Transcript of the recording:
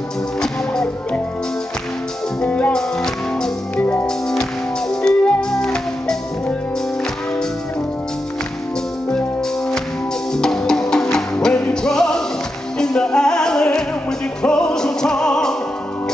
When you're drunk in the alley with your clothes all torn.